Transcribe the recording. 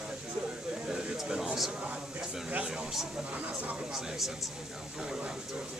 It's been awesome. It's been really awesome. In the same sense, I'm kind of glad it's over.